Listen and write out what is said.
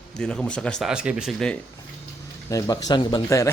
Di na ko mosakas taas kay bisig na baksan nga bantay.